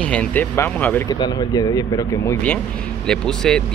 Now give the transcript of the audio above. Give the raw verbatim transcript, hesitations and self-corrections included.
Gente, vamos a ver qué tal nos va el día de hoy. Espero que muy bien. Le puse